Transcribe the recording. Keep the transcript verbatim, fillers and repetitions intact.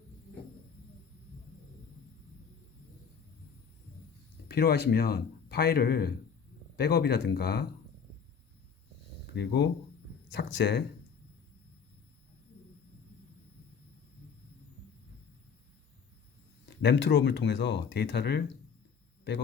필요하시면 파일을 백업이라든가 그리고 삭제, 램투롬을 통해서 데이터를 백업.